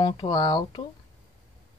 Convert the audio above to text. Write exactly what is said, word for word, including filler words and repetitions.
Ponto alto.